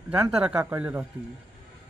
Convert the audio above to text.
जान तारा का कैले रहती?